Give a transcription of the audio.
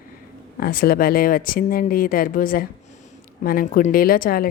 అసలు భలే వచ్చిందండి ఈ తర్బూజా. మనం కుండీలో చాలా.